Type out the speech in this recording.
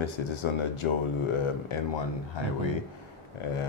It is on the Dzorwulu N1 highway.